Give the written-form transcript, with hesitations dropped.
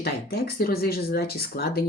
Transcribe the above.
Читай текст і розв'яжи задачі, складені.